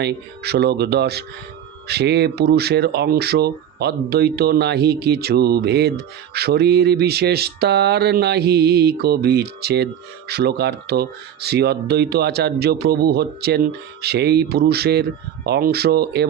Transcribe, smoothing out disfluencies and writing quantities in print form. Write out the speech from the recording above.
শ্লোক 10। সে পুরুষের অংশ, অদ্বৈত নাহি কিছু ভেদ, শরীর বিশেষ তার নাহি বিচ্ছেদ। শ্লোকার্থ, শ্রী অদ্বৈত আচার্য প্রভু হচ্ছেন সেই পুরুষের অংশ।